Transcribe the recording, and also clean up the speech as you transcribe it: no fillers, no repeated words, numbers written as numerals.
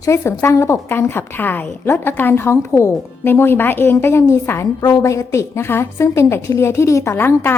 ช่วยเสริมสร้างระบบการขับถ่าย ลดอาการท้องผูก ในโมหิมะเองก็ยังมีสารโปรไบโอติกนะคะ ซึ่งเป็นแบคทีเรียที่ดีต่อร่างกาย